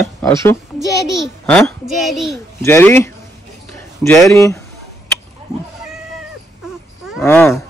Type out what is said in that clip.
आशु? Jerry. हाँ? Jerry. Jerry? Jerry. हाँ।